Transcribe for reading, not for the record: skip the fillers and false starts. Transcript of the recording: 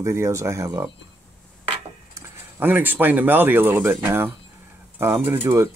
Videos I have up. I'm going to explain the melody a little bit now. I'm going to do a